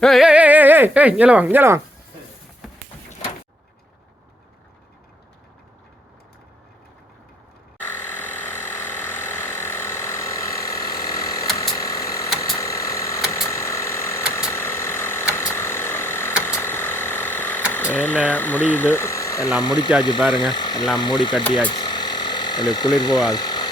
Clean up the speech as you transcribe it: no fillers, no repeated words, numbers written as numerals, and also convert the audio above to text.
ஏய் ஏய் ஏய் ஏய் ஏய், இங்கே வாங்க, இங்கே வாங்க. வேலை முடியுது, எல்லாம் முடிச்சாச்சு பாருங்க. எல்லாம் மூடி கட்டியாச்சு. அதில் குளிர் போகாது.